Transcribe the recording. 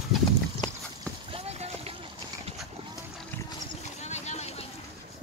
Давай, давай, давай. Давай, давай, давай, давай, давай.